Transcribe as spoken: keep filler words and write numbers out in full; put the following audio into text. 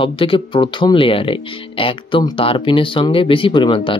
সব থেকে প্রথম লেয়ারে একদম তারপিনের সঙ্গে বেশি পরিমাণ তার।